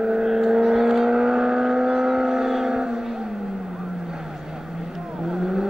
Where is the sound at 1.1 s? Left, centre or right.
Centre.